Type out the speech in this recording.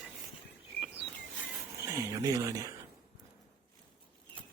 นี่อยู่นี่เลยเนี่ย